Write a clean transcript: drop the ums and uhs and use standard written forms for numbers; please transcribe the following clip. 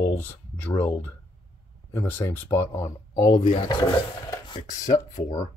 Holes drilled in the same spot on all of the axles except for